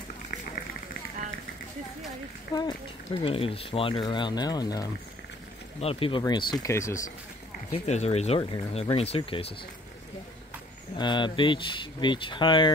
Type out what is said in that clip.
All right, we're going to just wander around now, and a lot of people are bringing suitcases. I think there's a resort here. They're bringing suitcases. Beach hire.